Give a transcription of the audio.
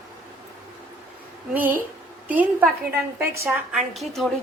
मी 3 पाकिटांपेक्षा आणखी थोडी.